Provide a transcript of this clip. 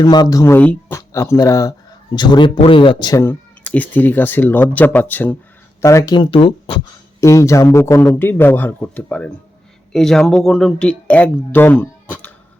মাধ্যমেই আপনারা ঝরে পড়ে যাচ্ছেন, স্ত্রীর কাছে লজ্জা পাচ্ছেন, তারা কিন্তু এই জাম্বো কন্ডমটি ব্যবহার করতে পারেন। এই জাম্বো কন্ডমটি একদম